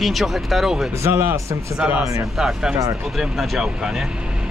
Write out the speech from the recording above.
5-hektarowy. Za lasem centralnie. Za lasem, tak, tam jest odrębna działka, nie?